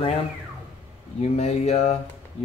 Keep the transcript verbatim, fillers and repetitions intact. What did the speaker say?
You may, uh, you